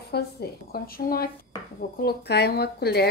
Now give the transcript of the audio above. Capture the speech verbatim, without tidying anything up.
Vou fazer. Vou continuar aqui. Eu vou colocar uma colher.